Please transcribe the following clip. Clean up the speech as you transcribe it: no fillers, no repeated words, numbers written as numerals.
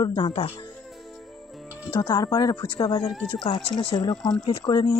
ডাঁটা। তো তারপরে ফুচকা বাজার কিছু কাজ ছিল, সেগুলো কমপ্লিট করে নিয়ে।